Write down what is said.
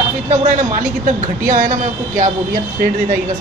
इतना बुरा है ना, मालिक इतना घटिया है ना, मैं आपको क्या बोलूँ यार, थ्रेट देता है।